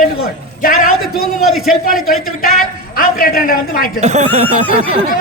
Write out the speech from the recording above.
வேண்டுகோள், யாராவது தூங்கும் போது செல்போனை தொலைத்து விட்டால் ஆபரேட்டர் வந்து வாங்கிக்கலாம்.